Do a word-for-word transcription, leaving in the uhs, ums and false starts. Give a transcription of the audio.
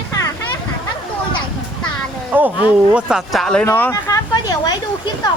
ค่ะ ให้อาหารตั้งตัวใหญ่เห็นตาเลย โอ้โหสัจจะเลยเนาะ นะครับ ก็เดี๋ยวไว้ดูคลิปต่อ